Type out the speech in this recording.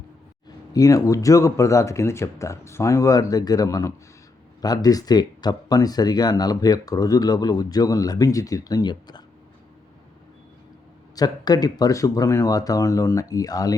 ఈయన ఉద్యోగ ప్రదాత కింద చెప్తారు. స్వామివారి దగ్గర మనం ప్రార్థిస్తే తప్పనిసరిగా 41 రోజుల లోపల ఉద్యోగం లభించి తీరుతుందని చెప్తారు. చక్కటి పరిశుభ్రమైన వాతావరణంలో ఉన్న ఈ ఆలయం.